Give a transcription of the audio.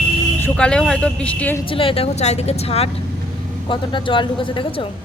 সকালেও হয়তো বৃষ্টি এসেছিলো। এই দেখো চারিদিকে ছাট, কতটা জল ঢুকেছে দেখেছো।